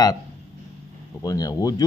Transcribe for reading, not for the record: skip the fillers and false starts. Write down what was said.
Pokoknya